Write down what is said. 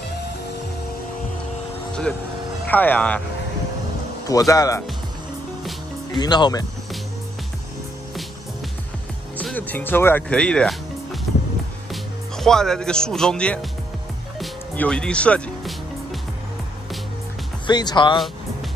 这个太阳啊，躲在了云的后面。这个停车位还可以的呀，画在这个树中间，有一定设计，非常。